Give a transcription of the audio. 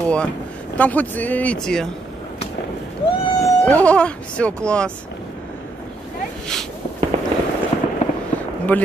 Там хоть эти... О, все, класс. Блин.